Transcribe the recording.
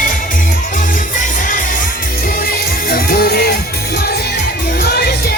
Porzucaj zaraz, góry do góry. Może nie może się.